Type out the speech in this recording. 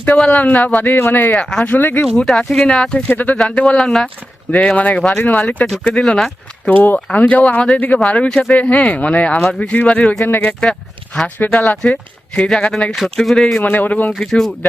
বুঝতে পারলাম না বাড়ি মানে আসলে কি ভূত আছে কি না আছে সেটা তো জানতে পারলাম না, যে মানে বাড়ির মালিকটা ঢুকতে দিল না। তো আমি যাবো আমাদের এদিকে বারবির সাথে, হ্যাঁ মানে আমার পিসির বাড়ির ওইখানে নাকি একটা হসপিটাল আছে, সেই জায়গাটা নাকি সত্যি করেই মানে ওরকম কিছু।